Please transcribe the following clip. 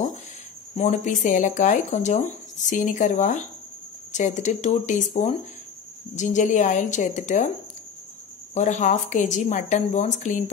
3 piece ஏலக்காய், கொஞ்சம் சீனி கருவா சேர்த்துட்டு 2 teaspoon gingelly oil சேர்த்துட்டு ஒரு half KG mutton bones clean.